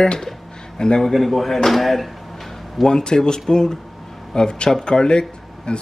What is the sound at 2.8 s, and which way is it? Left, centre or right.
Speech, left.